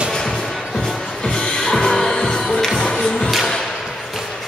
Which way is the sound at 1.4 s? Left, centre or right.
Centre.